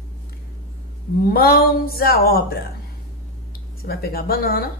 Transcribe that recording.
Mãos à obra. Você vai pegar a banana.